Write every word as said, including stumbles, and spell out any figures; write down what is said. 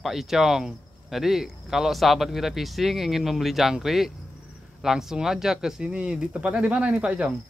Pak Icong. Jadi kalau sahabat Wira Fishing ingin membeli jangkrik, langsung aja ke sini. Di tempatnya di mana ini, Pak Icong?